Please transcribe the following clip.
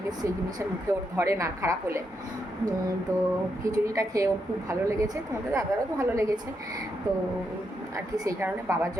সেই জিনিসের মুখে ওর ধরে না খারাপ হলে। তো খিচুড়িটা খেয়ে ওর খুব ভালো লেগেছে, তোমাদের দাদারও তো ভালো লেগেছে। তো আর কি সেই কারণে বাবার।